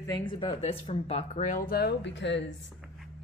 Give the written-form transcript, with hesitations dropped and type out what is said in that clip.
Things about this from Buckrail though, because